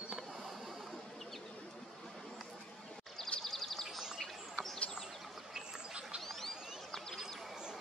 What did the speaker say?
(no speech)